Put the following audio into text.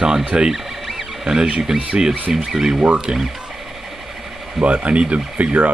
On tape, and as you can see, it seems to be working, but I need to figure out